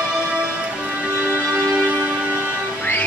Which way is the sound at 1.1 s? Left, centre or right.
Right.